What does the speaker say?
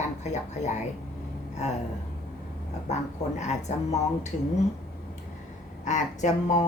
การขยับขยาย บางคนอาจจะมอง